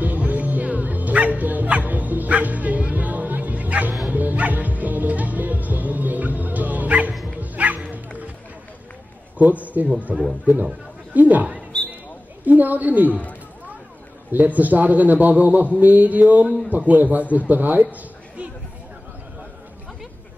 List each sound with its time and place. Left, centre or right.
0.0 s dog: right
4.1 s music: right
7.3 s bow-wow: right
9.4 s a man's voice: right
10.1 s a sound: right
11.1 s a man's voice: right
12.4 s a man's voice: right
14.3 s a man's voice: right
15.8 s a sound: right
16.7 s a man's voice: right